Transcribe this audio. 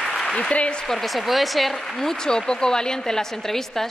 Y tres, porque se puede ser mucho o poco valiente en las entrevistas.